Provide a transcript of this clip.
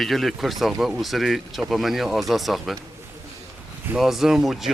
Gelê Kurd sax be û serê çapemeniya azad sax be. Nazim û.